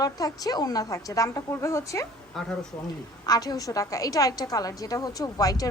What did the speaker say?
থাকছে, ওড়না থাকছে। দামটা পড়বে হচ্ছে 1800 অনলি। 1800 টাকা। এটা একটা কালার যেটা হচ্ছে হোয়াইটের।